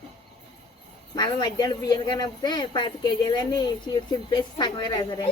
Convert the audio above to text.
మళ్ళీ మధ్యాహ్నం బియ్యం కానీ అమ్మితే 25 కేజీలన్నీ చీర చింపేసి సగమే రాశారండి.